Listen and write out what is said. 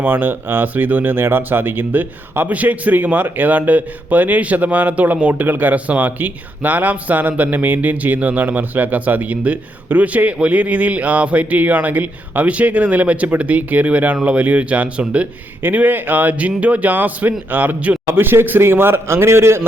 ആണ് ശ്രീതുവിന് നേടാൻ സാധിക്കുന്നത്. അഭിഷേക് ശ്രീകുമാർ ഏതാണ്ട് 17% വോട്ടുകൾ കരസ്ഥമാക്കി നാലാം സ്ഥാനം തന്നെ മെയിൻറ്റെയിൻ ചെയ്യുന്നു എന്നാണ് മനസ്സിലാക്കാൻ സാധിക്കുന്നത്. ഒരുപക്ഷേ വലിയ രീതിയിൽ ഫൈറ്റ് ചെയ്യുകയാണെങ്കിൽ അഭിഷേകിന് നില മെച്ചപ്പെടുത്തി കയറി വരാനുള്ള വലിയൊരു ചാൻസ് ഉണ്ട്. എനിവേ, ജിന്റോ, ജാസ്മിൻ, അർജുൻ, അഭിഷേക് ശ്രീകുമാർ അങ്ങനെ ഒരു